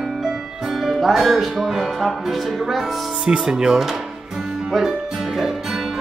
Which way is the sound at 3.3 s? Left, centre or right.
Centre.